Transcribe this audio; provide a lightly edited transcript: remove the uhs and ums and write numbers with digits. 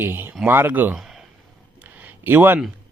मार्ग. इवन.